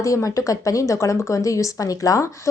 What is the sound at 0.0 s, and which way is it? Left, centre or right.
A woman's voice, left.